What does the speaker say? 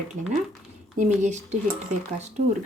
ಹುರ್ಗಡ್ಲೆನ ನಿಮಗೆ ಎಷ್ಟು ಹಿಟ್ಟು ಬೇಕೋ ಅಷ್ಟು.